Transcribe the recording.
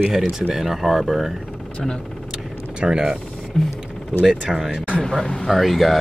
We headed to the Inner Harbor. Turn up. Turn up. Lit time. Right. All right, you guys.